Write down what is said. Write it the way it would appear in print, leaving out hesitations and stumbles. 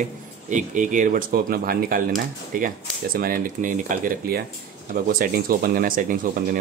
एक ईयरबड्स को अपना बाहर निकाल लेना है, ठीक है। जैसे मैंने निकाल के रख लिया है। अब आपको सेटिंग्स को ओपन करना है। सेटिंग्स को ओपन करने।